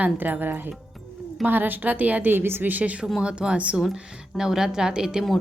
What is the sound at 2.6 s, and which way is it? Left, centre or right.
Speech, right.